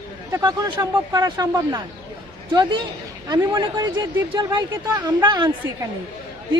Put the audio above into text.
এটা কখনো সম্ভব করা সম্ভব না। যদি আমি মনে করি যে ডিপজল ভাইকে তো আমরা আনছি এখানে।